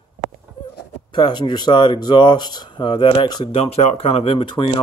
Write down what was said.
Passenger side exhaust, that actually dumps out kind of in between